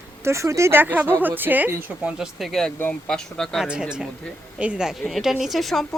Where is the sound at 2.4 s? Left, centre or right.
Centre.